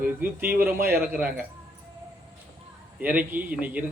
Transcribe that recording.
வெகு தீவிரமாக இறக்குறாங்க. இறக்கி இன்றைக்கி.